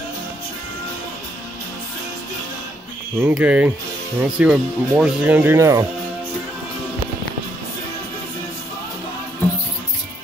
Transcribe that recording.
Okay, let's see what Boris is going to do now.